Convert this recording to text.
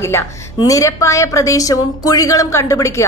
നിരപ്പായ പ്രദേശവും കുഴികളും കണ്ടുപിടിക്കുക.